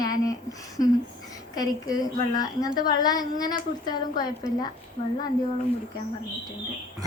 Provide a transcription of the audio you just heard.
ഞാൻ കരിക്ക് വെള്ളം, ഇങ്ങനത്തെ വെള്ളം എങ്ങനെ കുടിച്ചാലും കുഴപ്പമില്ല, വെള്ളം അന്തിയോളം കുടിക്കാൻ പറഞ്ഞിട്ടുണ്ട്.